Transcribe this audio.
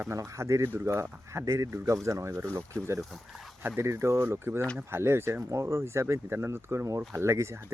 আপোনালোক সাদেৰী দুৰ্গা পূজা নহয় বাৰু, লক্ষী পূজা দেখুৱাম। সাদেৰীতো লক্ষী পূজা মানে ভালেই হৈছে মোৰ হিচাপে, নিত্যানন্দতকৈ মোৰ ভাল লাগিছে।